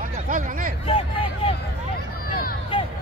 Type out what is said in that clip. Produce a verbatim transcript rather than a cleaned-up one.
Salgan, eh.